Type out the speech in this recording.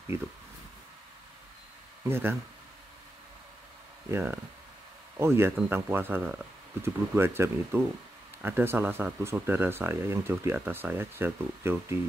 Gitu. Iya kan? Ya. Oh iya, tentang puasa 72 jam itu ada salah satu saudara saya yang jauh di atas saya, jauh di